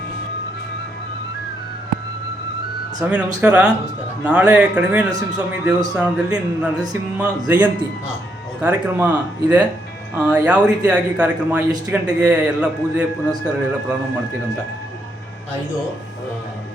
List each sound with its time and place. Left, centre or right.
3.0 s a man's voice: centre